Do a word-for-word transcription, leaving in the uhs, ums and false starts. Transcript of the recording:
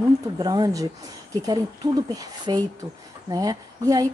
Muito grande, que querem tudo perfeito, né? E aí